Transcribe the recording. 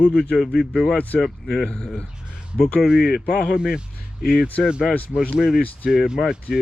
Будуть відбиватися бокові пагони, і це дасть можливість мати.